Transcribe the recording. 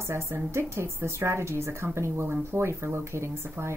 And dictates the strategies a company will employ for locating suppliers.